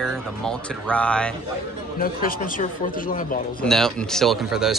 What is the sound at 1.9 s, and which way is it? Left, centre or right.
A man's voice, left.